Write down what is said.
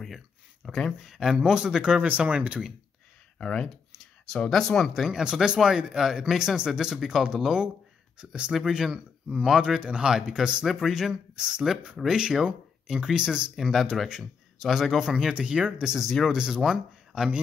Here, okay? And most of the curve is somewhere in between, all right? So that's one thing. And so that's why it makes sense that this would be called the low slip region, moderate, and high, because slip ratio increases in that direction. So as I go from here to here, this is 0, this is 1. I'm